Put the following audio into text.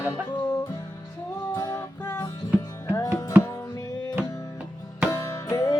Puso ka nang umibig.